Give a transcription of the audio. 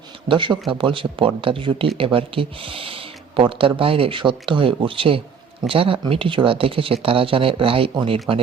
দর্শকরা বলছে, পর্দার জুটি এবার কি পর্দার বাইরে সত্য হয়ে উঠছে? যারা মিঠিঝোরা দেখেছে তারা জানে রাই অনির্বাণের।